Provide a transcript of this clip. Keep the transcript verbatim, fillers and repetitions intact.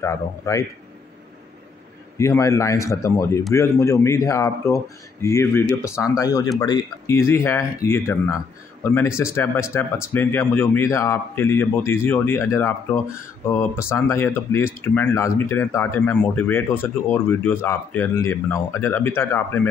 रहा हूँ, राइट। ये हमारी लाइंस ख़त्म हो गई। व्यूअर्स, मुझे उम्मीद है आपको ये वीडियो पसंद आई होगी। बड़ी इजी है ये करना और मैंने इसे step by step explain किया। मुझे उम्मीद है आपके लिए ये बहुत इजी होगी। अगर आपको पसंद आई है तो प्लीज़ कमेंट लाजमी करें ताकि मैं मोटिवेट हो सकूँ और वीडियोस आपके लिए बनाऊँ। अगर अभी तक आपने।